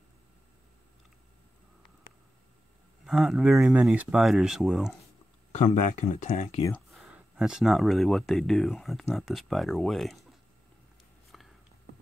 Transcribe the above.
Not very many spiders will come back and attack you. That's not really what they do. That's not the spider way.